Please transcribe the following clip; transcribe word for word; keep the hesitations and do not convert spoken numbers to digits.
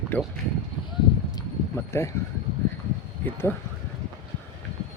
ಮತ್ತು ಇದು.